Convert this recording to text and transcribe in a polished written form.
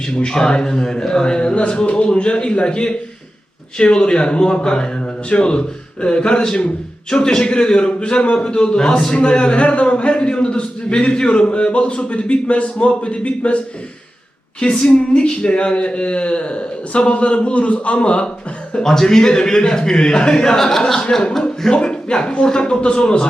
Bu iş yani. Aynen öyle. Aynen öyle. Nasip olunca illaki şey olur yani muhakkak Aynen öyle. şey olur. Kardeşim çok teşekkür ediyorum. Güzel muhabbet oldu. Aslında Ben teşekkür ederim. yani her zaman her videomda da belirtiyorum. Balık sohbeti bitmez, muhabbeti bitmez. Kesinlikle yani sabahları buluruz ama Acemiyle de bile bitmiyor yani. Yani kardeşim yani bu hobi, yani bir ortak noktası olması.